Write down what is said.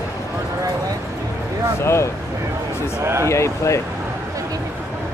So, this is EA Play.